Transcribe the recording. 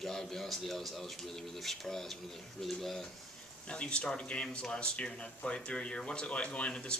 Job, to be honest with you, I was really, really surprised, really, really glad. Now that you've started games last year and have played through a year, what's it like going into this